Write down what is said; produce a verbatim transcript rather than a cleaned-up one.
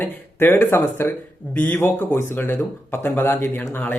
Third semester B walk കോഴ്സുകളുടേതും പത്തൊൻപതാം തീയതിയാണ്, നാളെ.